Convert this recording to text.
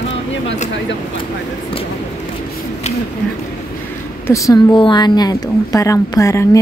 Itu semuanya itu barang-barangnya.